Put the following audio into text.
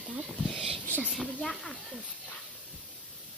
Și să ia acesta.